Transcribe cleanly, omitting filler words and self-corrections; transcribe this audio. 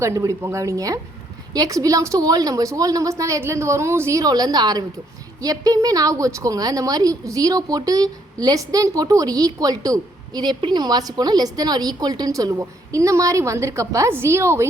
கண்டுபிடிப்போம். கவனிங்க, x belongs to whole numbers. Whole நம்பர்ஸ்னால எதுலேருந்து வரும்? ஜீரோலேருந்து ஆரம்பிக்கும். எப்பயுமே ஞாபகம் வச்சுக்கோங்க, இந்த மாதிரி ஜீரோ போட்டு லெஸ் தென் போட்டு ஒரு ஈக்குவல் டு, இது எப்படி நம்ம வாசிப்போம்னா less than R equal டுன்னு சொல்லுவோம். இந்த மாதிரி வந்திருக்கப்ப ஜீரோவையும்.